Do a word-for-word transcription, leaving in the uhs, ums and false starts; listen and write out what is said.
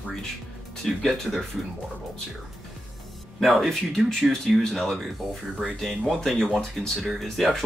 Reach to get to their food and water bowls here. Now, if you do choose to use an elevated bowl for your Great Dane, one thing you'll want to consider is the actual